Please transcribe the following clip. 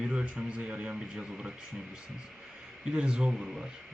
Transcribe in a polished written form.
Veri ölçmemize yarayan bir cihaz olarak düşünebilirsiniz. Bir de resolver var.